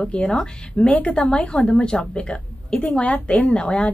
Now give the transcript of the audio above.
කියනවා මේක තමයි හොඳම ජොබ් එක. ඉතින් ඔයත් එන්න. ඔයා.